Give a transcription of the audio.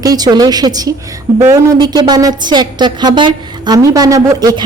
চলে এসেছি। বোন ওদিকে বানাচ্ছে একটা খাবার, আমি বানাবো এখানে।